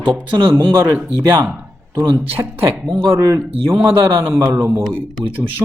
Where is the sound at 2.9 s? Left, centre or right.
Right.